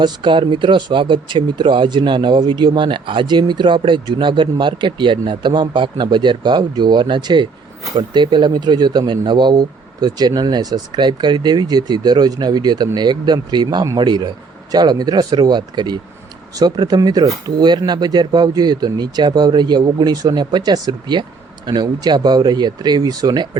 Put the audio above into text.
નમસ્કાર મિત્રો, સ્વાગત છે મિત્રો આજના નવા વિડીયોમાં. અને આજે મિત્રો આપણે જુનાગઢ માર્કેટ યાર્ડના તમામ પાકના બજાર ભાવ જોવાના છે. પણ તે પહેલાં મિત્રો, જો તમે નવા હો તો ચેનલને સબસ્ક્રાઈબ કરી દેવી, જેથી દરરોજના વિડીયો તમને એકદમ ફ્રીમાં મળી રહે. ચાલો મિત્રો, શરૂઆત કરીએ. સૌપ્રથમ મિત્રો, તુવેરના બજાર ભાવ જોઈએ તો નીચા ભાવ રહ્યા 1950 રૂપિયા અને ઊંચા ભાવ રહ્યા 2300.